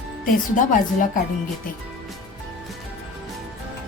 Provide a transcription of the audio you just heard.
ते सुद्धा बाजूला काढून घेते.